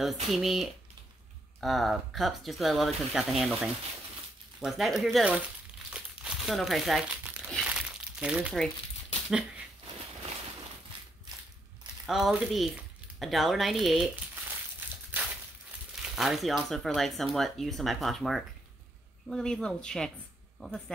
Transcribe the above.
Those Teami cups, just because I love it because it's got the handle thing. What's next? Oh, here's the other one. Still no price tag. Maybe there's three. Oh, look at these. $1.98. Obviously also for like somewhat use of my Poshmark. Look at these little chicks. What's the